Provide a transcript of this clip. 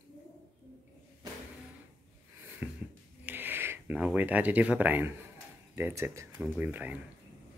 Now wait aja di Brian. That's it, nungguin Brian.